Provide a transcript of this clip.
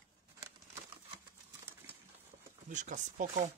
Myszka spoko.